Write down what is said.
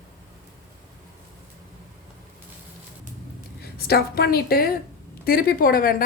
Stuff பண்ணிவிட்டு திருப்பி போட வேண்டாம்.